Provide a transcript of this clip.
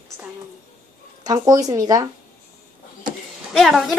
당연히. 담고 오겠습니다. 네, 여러분.